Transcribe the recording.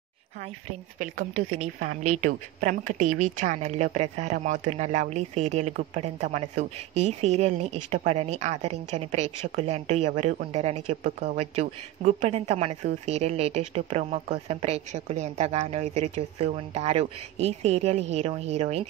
Hi friends, welcome to Cine Family 2. ప్రముఖ TV ఛానల్లో ప్రసారమవుతున్న lovely serial Guppedantha మనసు. ఈ సీరియల్ని ఇష్టపడని, ఆదరించని ప్రేక్షకులు అంటూ ఎవరూ ఉండరని చెప్పుకోవచ్చు. గుప్పెడంత మనసు serial latest promo కోసం ప్రేక్షకులు ఎంతగానో ఎదురు చూస్తూ ఉంటారు. ఈ serial hero heroine.